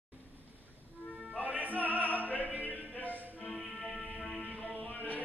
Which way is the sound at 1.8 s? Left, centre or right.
Left.